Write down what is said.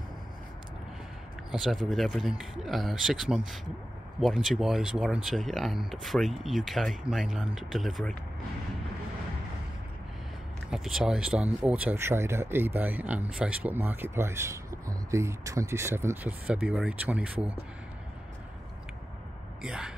As ever with everything, 6 month warranty wise warranty and free UK mainland delivery. Advertised on Auto Trader, eBay and Facebook Marketplace on the 27th of February 24. Yeah.